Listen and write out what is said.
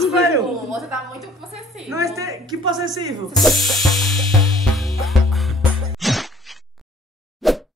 Pra eu. Você tá muito possessivo. Não, que possessivo?